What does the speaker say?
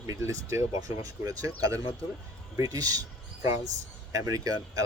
Middle ইস্টে বসবাস করেছে কাদের মাধ্যমে? British, France, American.